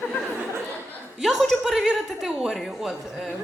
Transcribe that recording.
Я хочу перевірити теорію. От.